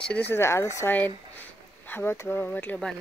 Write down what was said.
So this is the other side. Ga batho ba bangwe ba tle ba.